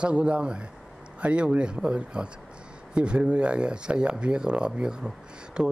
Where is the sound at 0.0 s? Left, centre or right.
Right.